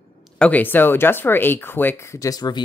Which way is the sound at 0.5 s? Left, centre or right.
Left.